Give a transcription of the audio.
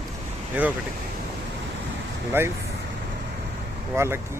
ఏదో ఒకటి లైఫ్ వాళ్ళకి.